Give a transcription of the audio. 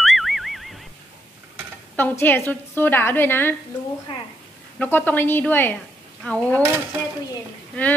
ต้องแช่โซดาด้วยนะ รู้ค่ะ แล้วก็ต้องไอ้นี่ด้วย เอา เอาไปแช่ตู้เย็น